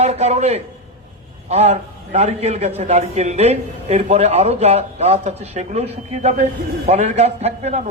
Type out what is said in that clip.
কারণে আর নারিকেল গেছে, নারিকেল নেই। এরপরে আরো যা গাছ আছে সেগুলোও শুকিয়ে যাবে, ফলের গাছ থাকবে না।